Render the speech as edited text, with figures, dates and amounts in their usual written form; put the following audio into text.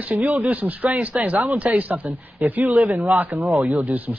You'll do some strange things. I'm going to tell you something. If you live in rock and roll, you'll do some